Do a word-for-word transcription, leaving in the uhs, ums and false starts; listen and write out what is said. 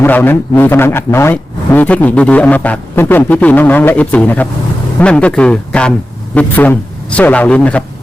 เรานั้นมีกำลังอัดน้อย มีเทคนิคดีๆเอามาฝากเพื่อนๆ พี่ๆ น้องๆ และ FC นะครับ นั่นก็คือการบิดเฟืองโซ่ราวลิ้นนะครับ